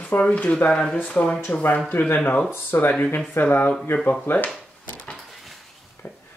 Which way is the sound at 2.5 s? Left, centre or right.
Left.